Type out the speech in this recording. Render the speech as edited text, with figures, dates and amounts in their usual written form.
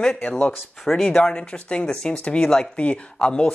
It looks pretty darn interesting. This seems to be like the most